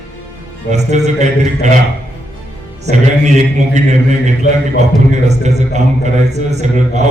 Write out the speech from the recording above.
रस्त्याचं काहीतरी करा. सगळ्यांनी एकमुखी निर्णय घेतला की बापूंनी रस्त्याचं काम करायचं, सगळं गाव.